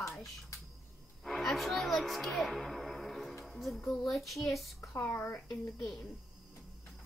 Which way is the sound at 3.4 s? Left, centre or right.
Centre.